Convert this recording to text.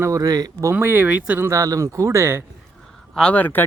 ஒரு பொம்மையை வைத்திருந்தாலும் கூட அவர்.